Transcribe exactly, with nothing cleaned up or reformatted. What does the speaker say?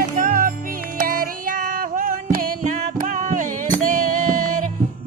जो पियरिया होने ना पावे देर।